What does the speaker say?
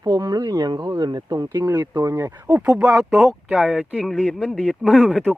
ปมหรืออิหยังเขาเอิ้นน่ะตรงจิ้งหรีดตัวใหญ่โอ้ผู้บ่าวตกใจจิ้งหรีดมันดีดมือไปทุก